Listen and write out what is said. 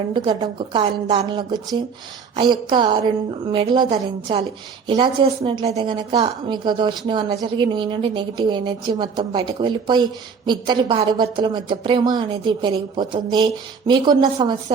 రెండు గడ్డంకు కాయలను దారంలో గుచ్చి ఆ యొక్క రెండు మెడలో ధరించాలి. ఇలా చేసినట్లయితే కనుక మీకు దోష నివారణ జరిగి మీ నుండి నెగిటివ్ ఎనర్జీ మొత్తం బయటకు వెళ్ళిపోయి మీ ఇద్దరి భార్య భర్తల మధ్య ప్రేమ అనేది పెరిగిపోతుంది. మీకున్న సమస్య.